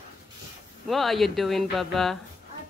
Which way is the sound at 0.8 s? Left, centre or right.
Centre.